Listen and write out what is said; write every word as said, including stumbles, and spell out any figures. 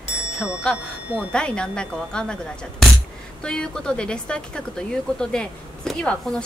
そうか、もう第何弾か分かんなくなっちゃってます。ということで、レストア企画ということで、次はこの。